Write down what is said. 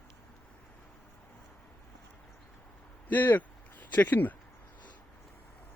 Ye ye. Çekinme.